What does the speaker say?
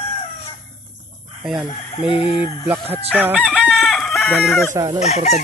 Ayan, may black hat siya. Galing daw sa ano, imported.